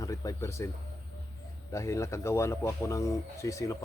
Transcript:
105% dahil nakagawa na po ako ng sisiw na.